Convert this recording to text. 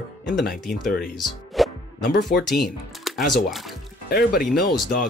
in the 1930s. Number 14. Azawakh. Everybody knows dog